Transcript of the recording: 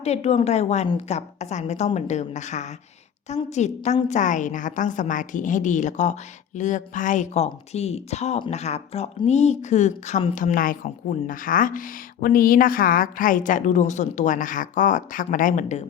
เดตดวงรายวันกับอาจารย์ไม่ต้องเหมือนเดิมนะคะ ตั้งจิตตั้งใจนะคะ ตั้งสมาธิให้ดีแล้วก็เลือกไพ่กองที่ชอบนะคะ เพราะนี่คือคำทำนายของคุณนะคะ วันนี้นะคะใครจะดูดวงส่วนตัวนะคะ ก็ทักมาได้เหมือนเดิม